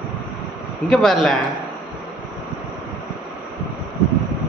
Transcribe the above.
இங்கே பாருல.